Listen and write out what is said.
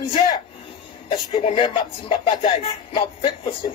Mizè. Èske mwen menm m ap di m p ap batay, m ap venk.